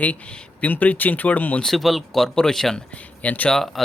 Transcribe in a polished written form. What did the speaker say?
Pimpri Chinchwad municipal corporation यांच्या.